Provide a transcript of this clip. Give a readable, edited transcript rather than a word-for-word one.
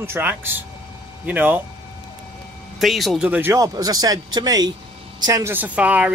Tracks, you know, these will do the job. As I said, to me, Temsa Safari,